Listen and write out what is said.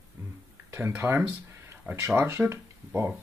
10 times. I charged it about